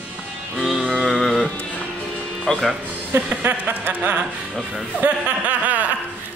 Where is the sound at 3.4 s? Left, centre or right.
Right.